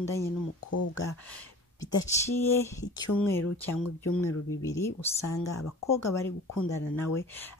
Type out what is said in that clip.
Akundanye n'umukobwa, bidaciye icyumweru cyangwa ibyumweru 2, usanga abakobwa bari gukundana nawe.